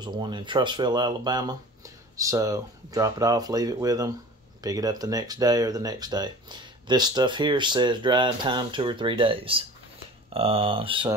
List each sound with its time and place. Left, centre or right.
0.0 s speech: centre